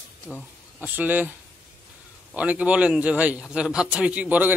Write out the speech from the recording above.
তো আসলে অনেকে বলেন যে ভাই আপনার বাচ্চা বিক্রি বড় করে।